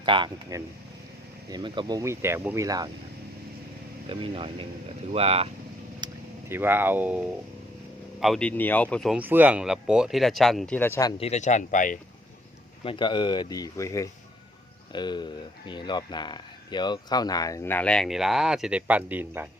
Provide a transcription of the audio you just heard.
กลางเห็น นี่มันก็บ่มีแตกบ่มีร้าวนี่ครับ ก็มีหน่อยหนึ่งก็ถือว่า ที่ว่าเอาดินเหนียวผสมเฟืองแล้วโปะทีละชั้นทีละชั้นทีละชั้นไป มันก็ดีเว้ยเฮ้ย นี่รอบหน้าเดี๋ยวเข้าหน้าแล้งนี่ล่ะสิได้ปั้นดินบัด